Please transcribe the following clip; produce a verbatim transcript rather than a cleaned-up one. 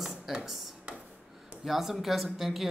X. यहाँ से हम कह सकते हैं कि।